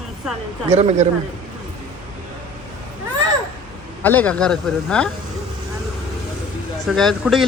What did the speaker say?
चालेल. गरम आहे, गरम आहे. आले का घरापर्यंत? हा, सगळ्यात कुठे गेले?